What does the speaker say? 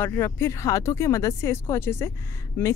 और फिर हाथों की मदद से इसको अच्छे से मिक्स।